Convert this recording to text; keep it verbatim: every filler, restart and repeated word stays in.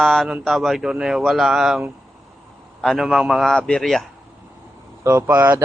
Anong tawag doon eh, walang anumang mga aberya. So pa.